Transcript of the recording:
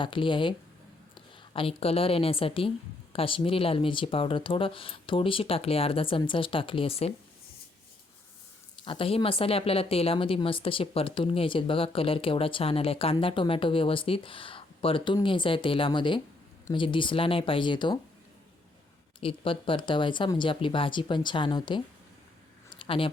टाकली आहे आणि कलर येण्यासाठी काश्मीरी लाल मिरची पावडर थोडीशी टाकली, अर्धा चमचाच टाकली असेल. आता हे मसाले आपल्याला तेलामध्ये मस्त असे परतून घ्यायचे आहेत. बघा कलर केवढा छान आला आहे. कांदा टोमॅटो व्यवस्थित परतून घ्यायचा आहे तेलामध्ये, म्हणजे दिसला नाही पाहिजे तो, इतपत परतवायचा, म्हणजे आपली भाजी पण छान होते. आणि.